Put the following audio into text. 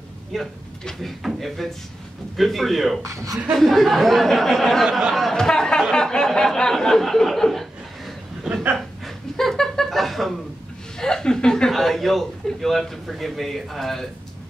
You know, if it's... Good for you. You'll have to forgive me.